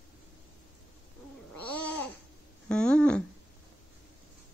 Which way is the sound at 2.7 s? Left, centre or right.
Centre.